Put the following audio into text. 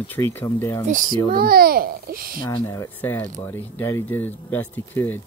The tree come down and killed him. I know, it's sad, buddy. Daddy did his best he could.